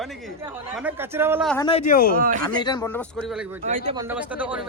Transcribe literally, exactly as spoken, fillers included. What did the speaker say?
হয় নেকি? মানে কাচৰাৱালা অহা নাই এতিয়াও। আমি এতিয়া বন্দোবস্ত কৰিব লাগিব। এতিয়া। এতিয়া বন্দোবস্তটো কৰিব।